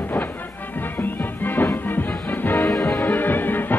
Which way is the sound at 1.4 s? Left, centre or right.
Left.